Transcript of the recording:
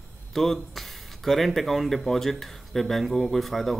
तो current account deposit पे बैंकों को कोई फ़ायदा।